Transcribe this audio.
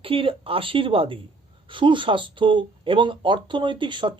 লক্ষ্মীর আশীর্বাদে সুস্বাস্থ্য এবং অর্থনৈতিক।